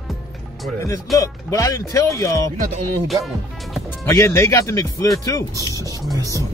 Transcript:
Whatever. And this, look, but I didn't tell y'all. You're not the only one who got one. Oh yeah, they got the McFlurry too.